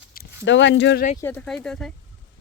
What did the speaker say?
દવાની જોર રાખીએ તો ફાયદો થાય.